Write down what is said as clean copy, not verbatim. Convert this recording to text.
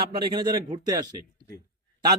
আপনার এখানে যারা ঘুরতে আসে।